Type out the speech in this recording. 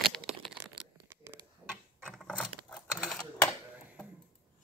Here.